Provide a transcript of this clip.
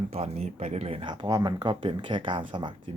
ตอนนี้ไปได้เลยนะครับ เพราะว่ามันก็เป็นแค่การสมัคร